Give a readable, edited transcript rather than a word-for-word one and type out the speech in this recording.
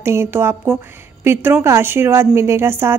हैं तो आपको पितरों का आशीर्वाद मिलेगा। साथ।